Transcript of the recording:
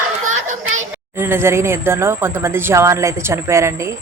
నిన్న జరిగిన యుద్ధంలో కొంతమంది జవాన్లు అయితే చనిపోయారండి.